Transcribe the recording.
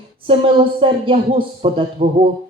Це милосердя Господа твого.